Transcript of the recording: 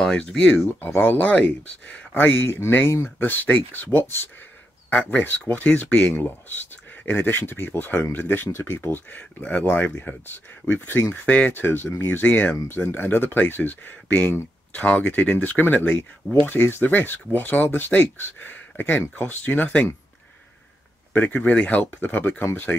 View of our lives, that is name the stakes. What's at risk? What is being lost? In addition to people's homes, in addition to people's livelihoods. We've seen theatres and museums and other places being targeted indiscriminately. What is the risk? What are the stakes? Again, costs you nothing. But it could really help the public conversation.